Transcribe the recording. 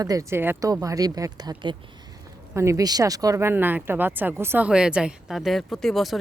তাদের যে এত ভারী ব্যাগ থাকে, মানে বিশ্বাস করবেন না, একটা বাচ্চা গোসা হয়ে যায়। তাদের প্রতি বছর।